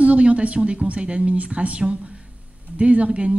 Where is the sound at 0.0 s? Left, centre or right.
Right.